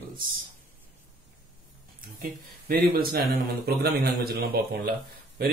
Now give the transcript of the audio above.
Okay, வேரியபிள்ஸ்னா என்ன? நம்ம இந்த ப்ரோக்ராமிங் லாங்குவேஜ் எல்லாம் பார்ப்போம்ல.